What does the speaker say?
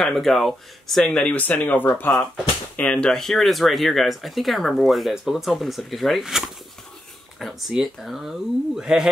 Time ago, saying that he was sending over a pop. And here it is right here, guys. I think I remember what it is, but let's open this up. You guys ready? I don't see it. Oh, hey.